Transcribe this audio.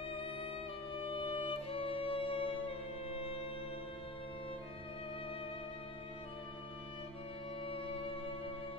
(no speech)